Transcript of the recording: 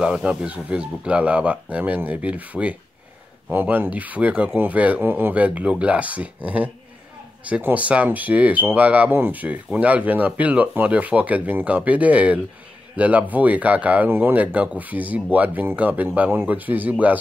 Al kanpe sou Facebook la la patnè men, epi l fre. Konprann, li fre kankou yon vè dlo glase. Se konsa misye ye, se yon vagabon misye ye. Kounye a l jwenn anpil lòt motherfucker vin kanpe dèyè l. Lè l ap voye kaka, nou gen yon nèg kankou Fizibwa t vin kanpe, nou pa konn kot Fizibwa.